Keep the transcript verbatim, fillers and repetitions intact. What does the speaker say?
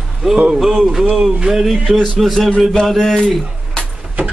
Ho, ho, ho! Merry Christmas, everybody!